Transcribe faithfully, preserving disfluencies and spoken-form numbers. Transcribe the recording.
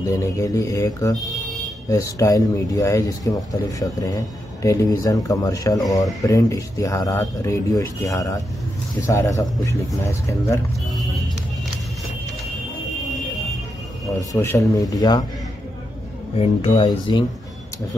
देने के लिए एक स्टाइल मीडिया है जिसकी मुख्तलिफ़ शक्लें हैं। टेलीविज़न कमर्शल और प्रिंट इश्तिहारात, रेडियो इश्तिहारात, ये सारा सब कुछ लिखना है इसके अंदर। और social media advertising.